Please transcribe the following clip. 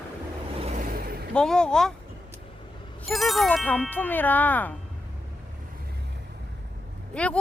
뭐 먹어? 슈비버거 단품이랑.